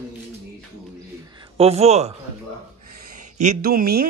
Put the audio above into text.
Ô, vô, e domingo?